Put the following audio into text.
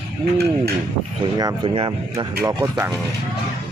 อู้ สวยงามสวยงามนะเราก็สั่ง